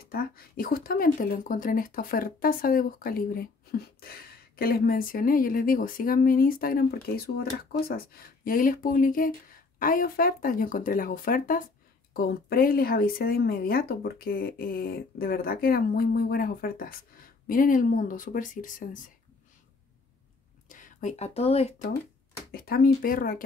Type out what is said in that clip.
Está. Y justamente lo encontré en esta ofertaza de Buscalibre que les mencioné. Yo les digo, síganme en Instagram porque ahí subo otras cosas. Y ahí les publiqué, hay ofertas. Yo encontré las ofertas, compré, les avisé de inmediato porque de verdad que eran muy, muy buenas ofertas. Miren el mundo, súper circense. Oye, a todo esto está mi perro aquí.